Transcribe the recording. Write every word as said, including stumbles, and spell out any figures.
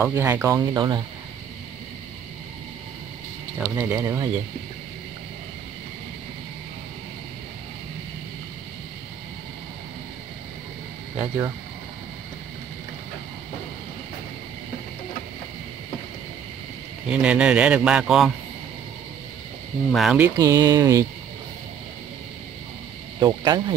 Tổ kia hai con cái tổ nè. Trời, cái này đẻ nữa hay vậy? Ra chưa? Cái này nó đẻ được ba con. Nhưng mà không biết gì chuột cắn hay.